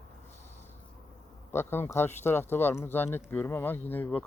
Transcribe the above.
Bakalım karşı tarafta var mı? Zannetmiyorum ama yine bir bakalım.